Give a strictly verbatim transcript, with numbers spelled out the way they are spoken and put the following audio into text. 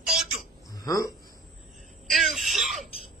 Odo. Mm-hmm. In front.